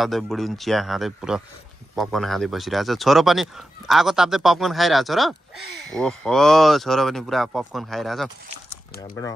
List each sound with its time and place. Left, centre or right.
0.0 s speech: centre